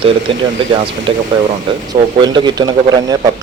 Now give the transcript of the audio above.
തൈലത്തിന്റെ ഉണ്ട്, ജാസ്മിന്റെ ഒക്കെ ഫ്ലേവറുണ്ട്. സോപ്പ് ഓയിലിന്റെ കിറ്റ് എന്നൊക്കെ പറഞ്ഞാൽ 10